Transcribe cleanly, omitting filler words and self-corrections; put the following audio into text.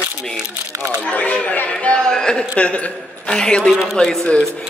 Me. Oh, Lord. I hate leaving places.